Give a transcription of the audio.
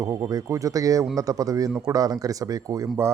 ಹೋಗಬೇಕು, ಜೊತೆಗೆ ಉನ್ನತ ಪದವಿಯನ್ನು ಕೂಡ ಅಲಂಕರಿಸಬೇಕು ಎಂಬ.